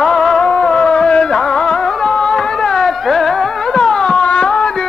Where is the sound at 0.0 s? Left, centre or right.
Centre.